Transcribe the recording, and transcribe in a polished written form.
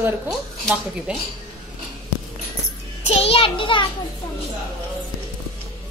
వరకు మొక్కకి ఇదే. చెయ్యి అడ్డు రాకుండా.